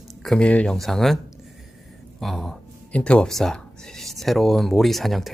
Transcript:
금일 영상은 인트법사 새로운 몰이 사냥템.